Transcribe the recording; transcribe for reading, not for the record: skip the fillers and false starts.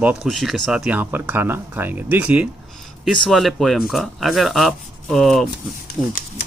बहुत खुशी के साथ यहाँ पर खाना खाएंगे। देखिए, इस वाले पोएम का अगर आप